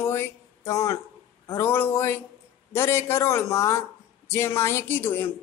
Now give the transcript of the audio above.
હોય, 3 હરોળ હોય. દરેક હરોળમાં જેમાં અહીંયા કીધું એમ.